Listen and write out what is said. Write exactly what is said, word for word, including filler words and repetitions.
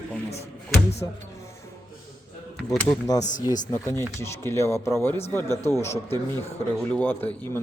У нас коліса. Бо тут у нас є наконечнички ліва, права різьба для того, щоб ти міг регулювати именно.